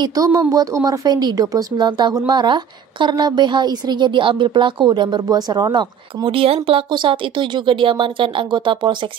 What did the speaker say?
Itu membuat Umar Fendi, 29 tahun, marah karena BH istrinya diambil pelaku dan berbuat seronok. Kemudian pelaku saat itu juga diamankan anggota Polsek.